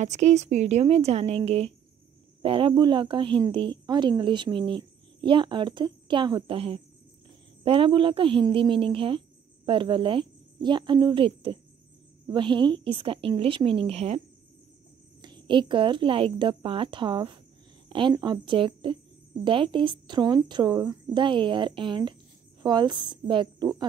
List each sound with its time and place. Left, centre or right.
0.0 s a woman's voice: right
15.2 s a woman's voice: centre